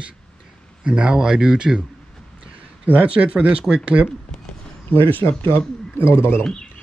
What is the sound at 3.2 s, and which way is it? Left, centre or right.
Speech, right.